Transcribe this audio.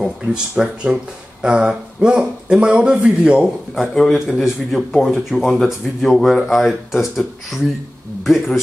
Complete spectrum. Well, in my other video, I earlier in this video pointed you on that video where I tested three big